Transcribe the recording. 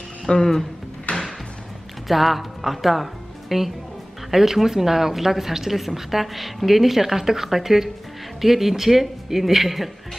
За, одоо аюул хүмүүс минь vlog оос харж лээсэн бах та. Ингээ энийхлээр гардаг байхгүй тэр. Тэгээд энэ ч энэ.